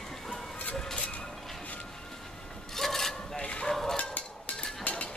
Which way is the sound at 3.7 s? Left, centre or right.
Centre.